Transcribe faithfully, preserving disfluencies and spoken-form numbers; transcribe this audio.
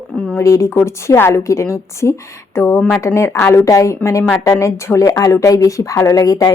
Ready করছি, আলু কেটে নিচ্ছি। তো মাটনের আলুটাই, মানে মাটনের ঝোলে আলুটাই বেশি ভালো লাগে, তাই।